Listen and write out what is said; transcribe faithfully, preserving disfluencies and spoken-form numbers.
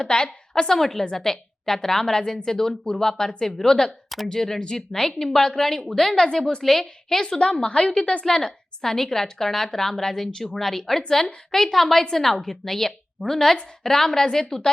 करतायत असं म्हटलं जातंय. त्यात रामराजेंचे दोन पूर्वापारचे विरोधक म्हणजे रणजित नाईक निंबाळकर आणि उदयनराजे भोसले हे सुद्धा महायुतीत असल्यानं स्थानिक राजकारणात रामराजेंची होणारी अडचण काही थांबायचं नाव घेत नाहीये. म्हणूनच रामराजे तुतारी.